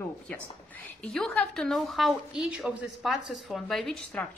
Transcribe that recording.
Yes. You have to know how each of these parts is formed, by which structure.